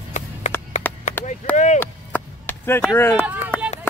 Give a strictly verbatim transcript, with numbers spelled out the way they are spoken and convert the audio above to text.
Wait, Drew. That's it, Drew. Let's go, Drew, let's